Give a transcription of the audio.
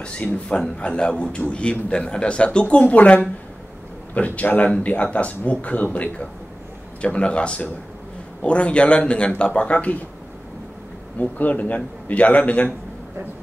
Sinfan ala wujuhim, dan ada satu kumpulan berjalan di atas muka mereka. Macam mana rasa? Orang jalan dengan tapak kaki, muka dengan jalan dengan.